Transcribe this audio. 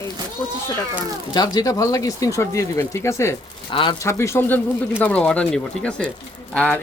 এই যে 2500 টাকা। যার যেটা ভালো লাগে স্ক্রিনশট দিয়ে দিবেন, ঠিক আছে? আর 26 রমজান পর্যন্ত কিন্তু আমরা অর্ডার নিব, ঠিক আছে? আর।